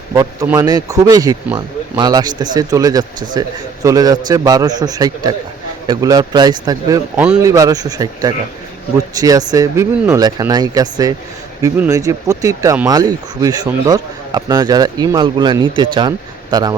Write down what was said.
বর্তমানে খুবই হিট মাল, মাল আসতেছে চলে যাচ্ছে, চলে যাচ্ছে 1260 টাকা। এগুলার প্রাইস থাকবে অনলি 1260 টাকা। গুচ্ছি আছে, বিভিন্ন লেখা, নাইক আছে, বিভিন্ন, এই যে প্রতিটা মালই খুবই সুন্দর। আপনারা যারা এই মালগুলা নিতে চান তারা।